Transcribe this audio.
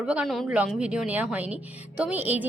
কারণ long video নেওয়া হয়নি। তো আমি এই।